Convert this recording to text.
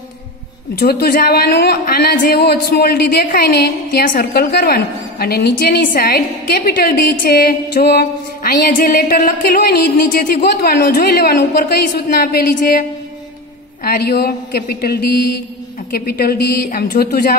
જોતું જવાનું, આના જેવો સ્મોલ ડી દેખાય ને ત્યાં સર્કલ કરવાનું અને નીચેની side capital D છે. જો અહીંયા જે લેટર લખેલું હોય ને એ જ નીચેથી ગોતવાનો, જોઈ લેવાનું ઉપર કઈ સૂચના આપેલી છે. આર્યો capital D, capital D, આમ જોતું જવાનું.